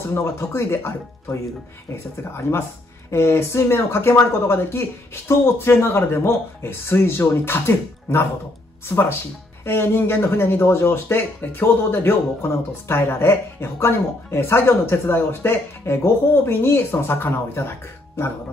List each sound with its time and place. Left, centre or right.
0.0 s speech: left
3.1 s speech: left